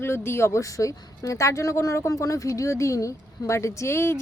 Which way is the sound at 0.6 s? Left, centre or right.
Left.